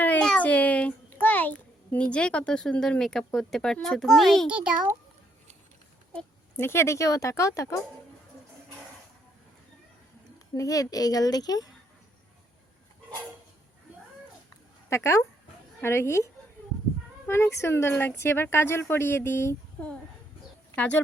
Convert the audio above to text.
হয়েছে। কই? নিজেই কত সুন্দর মেকআপ করতে পারছো তুমি। দাও। দেখে দেখে, ও তাকাও তাকাও, দেখে এই গাল দেখে তাকাও। আরোহী, অনেক সুন্দর লাগছে। এবার কাজল পরিয়ে দিই। কাজল।